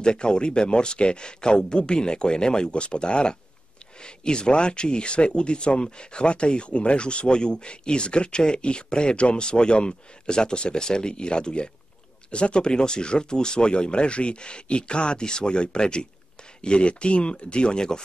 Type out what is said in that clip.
Kao ribe morske, kao bubine koje nemaju gospodara. Izvlači ih sve udicom, hvata ih u mrežu svoju, izgrče ih pređom svojom, zato se veseli i raduje. Zato prinosi žrtvu svojoj mreži i kadi svojoj pređi, jer je tim dio njegov.